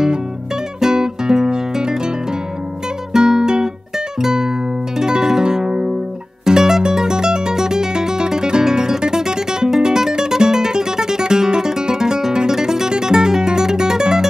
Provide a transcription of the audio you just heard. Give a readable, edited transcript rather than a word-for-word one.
(no speech)